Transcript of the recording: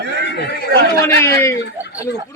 ஒண்ணு ஒண்ணு எனக்கு.